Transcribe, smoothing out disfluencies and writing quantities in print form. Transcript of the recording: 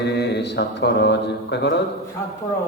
সাত ফরজ। কয় ফরজ? সাত ফরজ।